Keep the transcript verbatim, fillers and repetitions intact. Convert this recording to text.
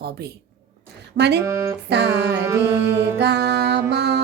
হবে। মানে সা রে গা মা।